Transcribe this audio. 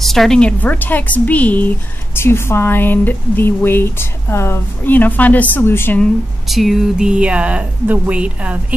Starting at vertex B to find the weight of, find a solution to the weight of